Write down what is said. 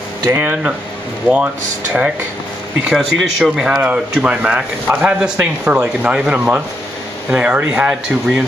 Dan Wants Tech, because he just showed me how to do my Mac. I've had this thing for like not even a month, and I already had to reinstall.